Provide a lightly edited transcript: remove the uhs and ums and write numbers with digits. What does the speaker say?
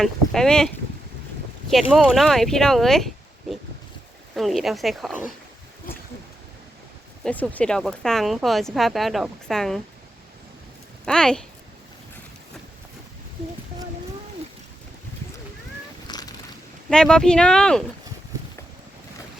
ไปแม่ เขียดโม่น้อยพี่น้องเอ้ยนี่ น้องหลีดเอาใส่ของ มาสุบใส่ดอกบักซังพ่อสิพาไปเอาดอกบักซัง ไป ได้บ่พี่น้อง